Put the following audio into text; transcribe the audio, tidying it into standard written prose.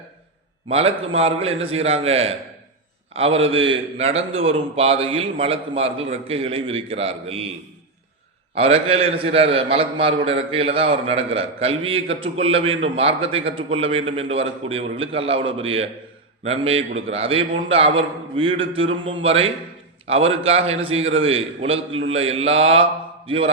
மலக்குமார்கள் என்ன செய்கிறாங்க? அவரது நடந்து வரும் பாதையில் மலக்குமார்கள் ரெக்கைகளை விரிக்கிறார்கள். அவர் ரெக்கையில் என்ன செய்கிறார்? மலக்குமார்களுடைய ரெக்கையில தான் அவர் நடக்கிறார். கல்வியை கற்றுக்கொள்ள வேண்டும், மார்க்கத்தை கற்றுக்கொள்ள வேண்டும் என்று வரக்கூடியவர்களுக்கு அல்லாஹ் அவ்வளவு பெரிய நன்மையை கொடுக்கிறார். அதே போன்று அவர் வீடு திரும்பும் வரை அவருக்காக என்ன செய்கிறது? உலகத்தில் உள்ள எல்லா ஜீவரா.